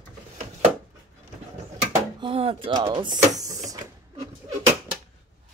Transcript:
What else?